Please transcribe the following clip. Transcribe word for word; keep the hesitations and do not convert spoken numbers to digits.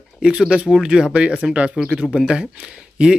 एक सौ दस वोल्ट जो यहाँ पर S M transformer के थ्रू बनता है। ये।